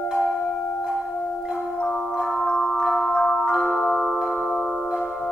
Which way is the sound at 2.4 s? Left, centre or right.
Centre.